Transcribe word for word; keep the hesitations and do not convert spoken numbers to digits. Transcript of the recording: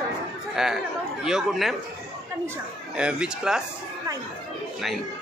Your good name? Tanisha. Which class? Nine. Nine.